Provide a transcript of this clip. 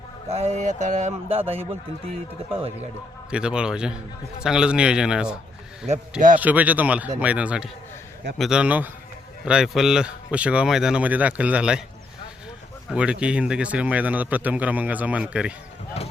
काय आता दादा हे बोलतील ती तिथं पळवायची गाडी. तिथं पळवायचे. चांगलंच नियोजन आहे आज. गप. ठीक. शुभेच्छा तुम्हाला मैदानासाठी. मित्रांनो, रायफल पुसेगाव मैदानामध्ये दाखल झाला आहे. वडकी हिंदकेसरी मैदानाचा प्रथम क्रमांकाचा मानकरी.